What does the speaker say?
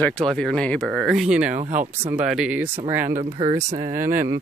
Love your neighbor, you know, help somebody, some random person, and